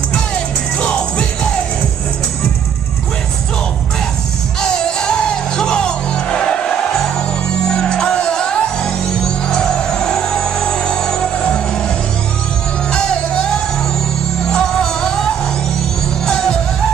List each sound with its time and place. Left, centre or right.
0.7 s music: left
4.6 s music: centre
14.5 s music: centre